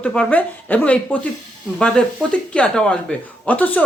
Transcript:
পারবে এবং এই প্রতিবাদের প্রতিক্রিয়াটাও আসবে। অথচ।